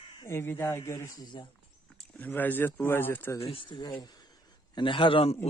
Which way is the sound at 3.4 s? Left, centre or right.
Left.